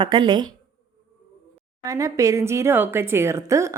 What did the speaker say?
മറക്കല്ലേ. ഞാൻ പെരുംജീരകമൊക്കെ ചേർത്ത്.